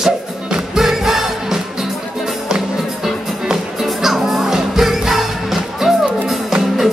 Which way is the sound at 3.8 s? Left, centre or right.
Centre.